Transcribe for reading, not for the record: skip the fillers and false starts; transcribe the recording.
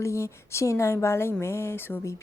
လျှင် ရှင်နိုင်ပါလိမ့်မယ်ဆိုပြီး။